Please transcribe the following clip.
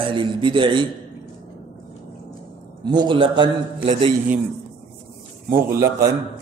أهل البدع مغلقا لديهم، مغلقا.